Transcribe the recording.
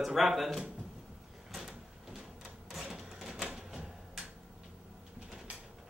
That's a wrap then.